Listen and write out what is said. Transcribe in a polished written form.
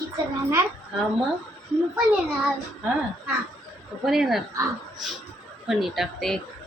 इथं राहणार. हा मग. मी पण येणार. हा. हा. तू पण येणार? हा. फणी टाकते.